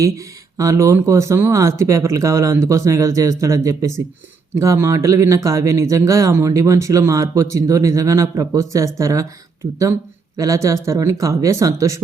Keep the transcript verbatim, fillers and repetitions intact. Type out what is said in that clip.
ఆ లోన్ కోసం ఆస్తి పేపర్లు కావాలి, అందుకోసమే కదా చేస్తున్నాడు అని చెప్పేసి. ఇంకా ఆ మాటలు విన్న కావ్య నిజంగా ఆ మొండి మనిషిలో మార్పు వచ్చిందో, నిజంగా నాకు ప్రపోజ్ చేస్తారా, చూద్దాం ఎలా చేస్తారో అని కావ్య సంతోష.